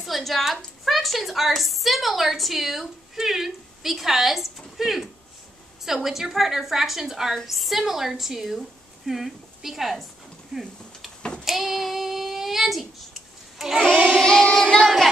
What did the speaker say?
Excellent job. Fractions are similar to because. So with your partner, fractions are similar to because. And teach. And okay.